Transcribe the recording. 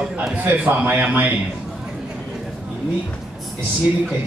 Ade fɛɛfɛ a moayɛ ama yɛn no, yɛnni esie ne ka.